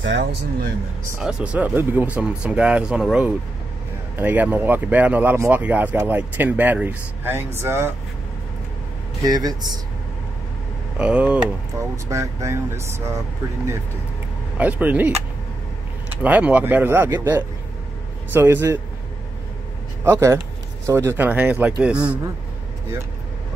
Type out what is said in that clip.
1,000 lumens. Oh, that's what's up. That'd be good for some guys that's on the road. Yeah. And they got Milwaukee battery. I know a lot of Milwaukee guys got like 10 batteries. Hangs up, pivots. Oh. Folds back down. It's pretty nifty. Oh, that's pretty neat. If I have Milwaukee batteries, I'll get that. So is it? Okay. So it just kind of hangs like this. Mm-hmm. Yep.